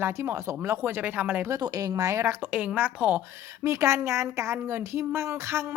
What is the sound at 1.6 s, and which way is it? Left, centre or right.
Speech, right.